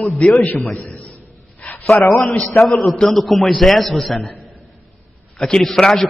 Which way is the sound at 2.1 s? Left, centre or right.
Centre.